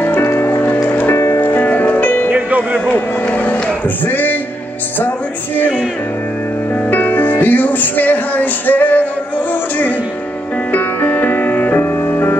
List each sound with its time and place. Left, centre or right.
0.0 s music: left
1.1 s music: left
1.4 s music: left
2.2 s music: right
2.9 s vehicle: left
4.0 s speech: left
6.9 s music: left
10.7 s music: left